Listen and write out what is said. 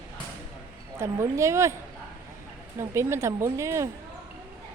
ทำบุญเยอะเว้ย น้องปิ๊มมันทำบุญเยอะ